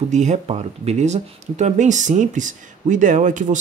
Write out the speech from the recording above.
De reparo, beleza? Então é bem simples. O ideal é que você